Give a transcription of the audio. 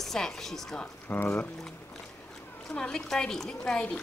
Sack she's got. Oh, is it? Come on, lick baby, lick baby.